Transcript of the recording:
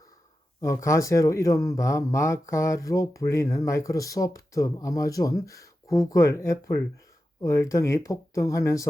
가세로 이른바 MAGA로 불리는 마이크로소프트, 아마존, 구글, 애플 등이 폭등하면서.